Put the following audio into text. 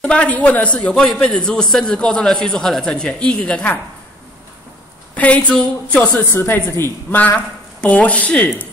18题问的是有关于被子植物生殖构造的叙述何者正确？一个个看，胚珠就是雌配子体吗？不是。